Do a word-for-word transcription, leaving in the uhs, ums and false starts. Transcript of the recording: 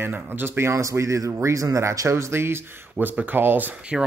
And I'll just be honest with you, the reason that I chose these was because here